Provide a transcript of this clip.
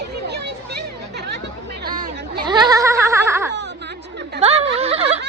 Review ఇస్తే తర్వాత.